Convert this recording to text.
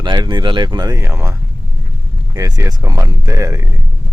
Night నిద్ర లేకున్నది అమ్మ, AC వేసుకోమంటే అది.